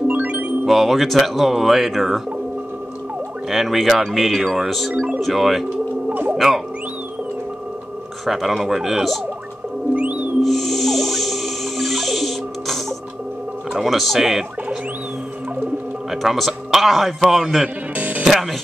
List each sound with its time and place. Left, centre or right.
0.7 s a man's voice: centre
3.4 s a man's voice: centre
4.9 s speech: right
5.2 s a man's voice: centre
8.3 s a man's voice: centre
9.9 s music: right
10.4 s snake: centre
13.7 s a man's voice: centre
16.1 s a man's voice: centre
17.9 s music: right